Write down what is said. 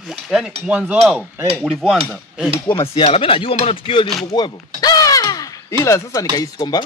Yaani mwanzo wao ulivyoanza ilikuwa masiala. Mimi najua mbona tukio lilivyokuwepo. Ila sasa nikahisi kwamba.